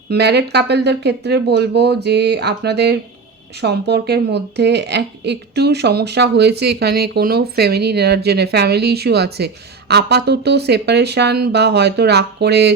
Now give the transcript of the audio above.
Married কাপলদের ক্ষেত্রে বলবো যে আপনাদের সম্পর্কের মধ্যে একটু সমস্যা হয়েছে, এখানে কোনো ফ্যামিলি এনার্জি নেই, ফ্যামিলি ইস্যু আছে, আপাতত সেপারেশান বা হয়তো রাগ করে।